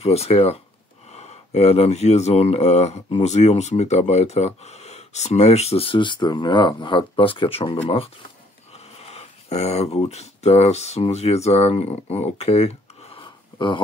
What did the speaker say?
Was her. Ja, dann hier so ein Museumsmitarbeiter. Smash the System, ja, hat Basquiat schon gemacht. Ja, gut, das muss ich jetzt sagen, okay.